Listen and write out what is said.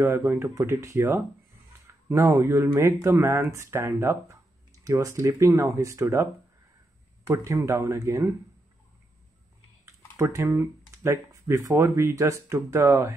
You are going to put it here. Now you will make the man stand up. He was sleeping, now he stood up. Put him down again. Put him like before, we just took the